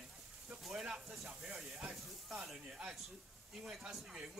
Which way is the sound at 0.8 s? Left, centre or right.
Centre.